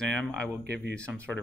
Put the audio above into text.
Exam, I will give you some sort of